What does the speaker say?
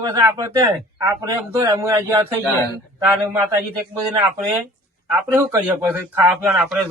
પછી આપણે તે આપણે એમ તો મુરા જેવા થઈ ગયા. તારે માતાજી તે બધીને આપણે શું કરીએ પછી ખાવા પીવાનું આપણે.